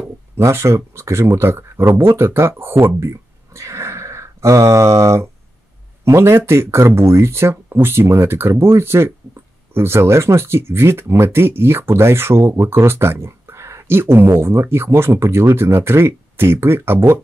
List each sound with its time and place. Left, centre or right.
0.4 s speech: right
3.0 s a sound: right
6.0 s speech: right